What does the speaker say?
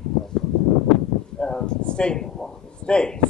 Stay, stay.